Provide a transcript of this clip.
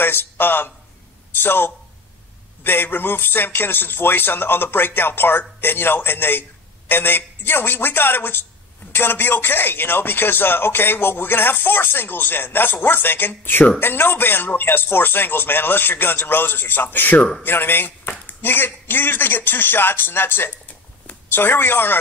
So they removed Sam Kinison's voice on the breakdown part, and you know, and they, you know, we thought it was gonna be okay, you know, because okay, well, we're gonna have four singles in. That's what we're thinking. Sure. And no band really has four singles, man, unless you're Guns N' Roses or something. Sure. You know what I mean? You usually get two shots, and that's it. So here we are in our